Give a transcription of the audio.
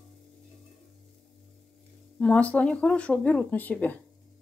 Масло они хорошо берут на себя.